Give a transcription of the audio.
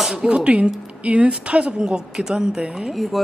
이것도 인스타에서 본 것 같기도 한데. 이거.